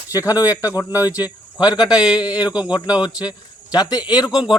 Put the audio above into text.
সেখানেও একটা ঘটনা হয়েছে, খয়েরকাটায় এরকম ঘটনা হচ্ছে। যাতে এরকম।